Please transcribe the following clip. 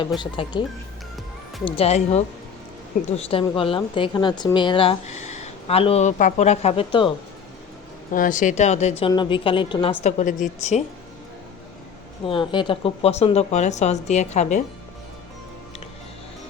বসে থাকি। যাই হোক, দুষ্টামি করলাম। তো এখানে হচ্ছে মেয়েরা আলু পাপোড়া খাবে, তো সেটা ওদের জন্য বিকালে একটু নাস্তা করে দিচ্ছি। এটা খুব পছন্দ করে, সস দিয়ে খাবে।